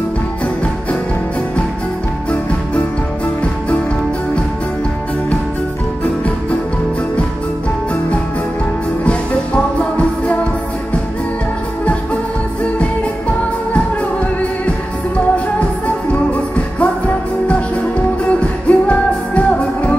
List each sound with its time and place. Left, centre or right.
16.1 s music: left
18.3 s music: left